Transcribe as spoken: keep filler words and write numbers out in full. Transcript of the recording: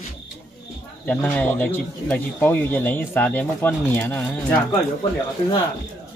Cho nên là chỉ là chỉ bao nhiêu vậy lấy xả để một con nhẹ nè. Dạ có有con nhẹ thứ ha.